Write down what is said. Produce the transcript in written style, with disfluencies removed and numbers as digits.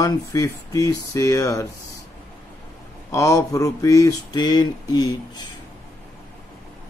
150 shares of ₹10 each.